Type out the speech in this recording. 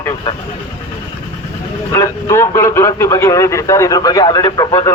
Sir. ತೂಬ್ಗಳು ದುರಸ್ತಿ ಬಗ್ಗೆ ಹೇಳಿದಿರಿ ಸರ್. ಇದ್ರ ಬಗ್ಗೆ ಆಲ್ರೆಡಿ ಪ್ರಪೋಸಲ್.